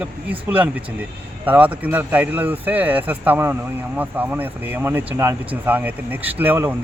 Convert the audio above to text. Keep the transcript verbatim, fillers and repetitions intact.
పీస్ఫుల్గా అనిపించింది. తర్వాత కింద టైటిల్లో చూస్తే ఎస్ఎస్ తమన్. ఈ అమ్మ, తమన్ అసలు ఏమన్నా ఇచ్చిండా అనిపించింది. సాంగ్ అయితే నెక్స్ట్ లెవెల్ ఉంది.